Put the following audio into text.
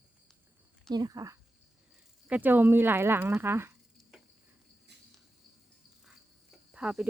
นี่นะคะ กระโจมมีหลายหลังนะคะ พาไปดู